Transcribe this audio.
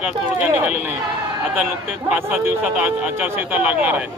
तोडगा निघालेला नाही. आता नुकतेच 5-7 दिवसात आचारसंहिता लागणार आहे.